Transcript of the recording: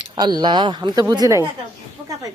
আল্লাহ, আমি তো বুঝি নাই। পোকা।